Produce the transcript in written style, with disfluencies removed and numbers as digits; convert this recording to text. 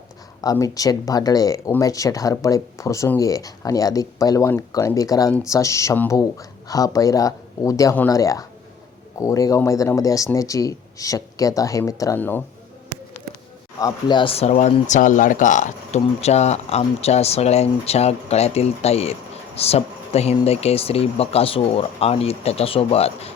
अमित शेठ भाडळे, उमेश शेठ हरपळे फुरसुंगी आणि अधिक पैलवान कळंबीकरांचा शंभू हा पैरा उद्या होणाऱ्या कोरेगाव मैदानामध्ये असण्याची शक्यता आहे मित्रांनो. आपल्या सर्वांचा लाडका, तुमच्या आमच्या सगळ्यांच्या गळ्यातील ताईत सप्तहिंद केसरी बकासूर आणि त्याच्यासोबत.